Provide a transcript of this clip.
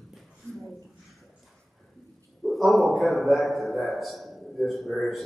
I'm gonna come back to that, this very.